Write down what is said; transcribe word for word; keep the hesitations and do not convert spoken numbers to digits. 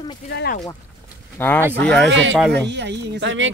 Me tiro al agua. Ah, sí, a ese palo. Ahí, ahí, en ese También.